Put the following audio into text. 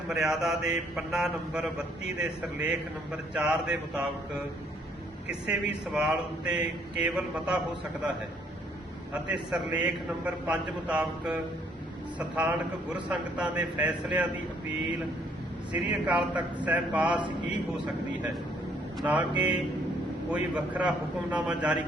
مریادا دے پنا نمبر 32 دے سرلیکھ نمبر 4 دے مطابق کسے وی سوال اتے کیول متا ہو سکدا ہے اتے سرلیکھ نمبر 5 مطابق ستھانک گرسنگتاں دے فیصلیاں دی اپیل سری اکال تخت صاحب پاس ہی ہو سکدی ہے، نہ کہ کوئی وکھرا حکم نامہ جاری۔